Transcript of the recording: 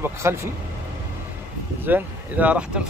خلفي. زين، إذا راح تنفع.